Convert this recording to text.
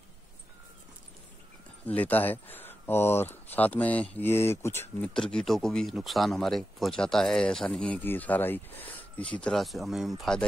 लेता है और साथ में ये कुछ मित्र कीटों को भी नुकसान हमारे पहुंचाता है। ऐसा नहीं है कि सारा ही इसी तरह से हमें फ़ायदा।